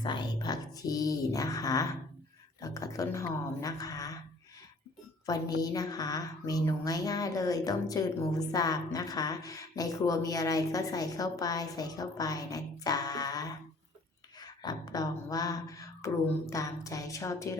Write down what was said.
ใส่ผักชีนะคะ แล้วก็ต้นหอมนะคะ วันนี้นะคะ เมนูง่ายๆเลยต้มจืดหมูสับนะคะ ในครัวมีอะไรก็ใส่เข้าไปใส่เข้าไปนะจ๊ะ รับรองว่าปรุงตามใจชอบที่